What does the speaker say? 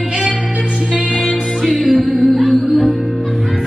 Get the chance to.